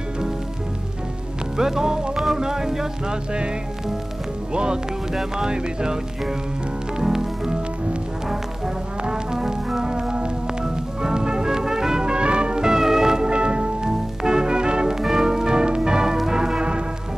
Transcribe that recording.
But all alone I'm just nothing. What good am I without you?